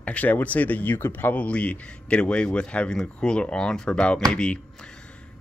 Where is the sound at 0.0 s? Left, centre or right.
Left.